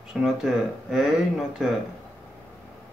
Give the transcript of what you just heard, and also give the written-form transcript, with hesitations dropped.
نوت A، نوت.